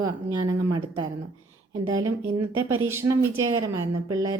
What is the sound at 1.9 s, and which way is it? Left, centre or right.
A woman's voice, centre.